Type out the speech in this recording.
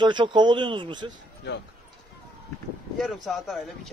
Çok kovalıyorsunuz mu siz? Yok. Yarım saat arayla bir kere.